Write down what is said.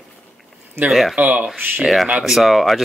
They're like, oh shit. Yeah. So I just